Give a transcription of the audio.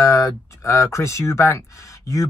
Chris Eubank.